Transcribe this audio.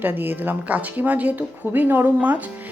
দিয়ে দিলাম। কাচকি মাছ যেহেতু খুবই নরম মাছ,